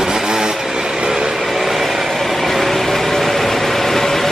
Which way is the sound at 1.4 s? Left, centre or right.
Centre.